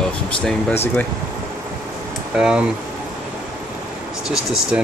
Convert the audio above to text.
Off some steam basically. It's just a standard.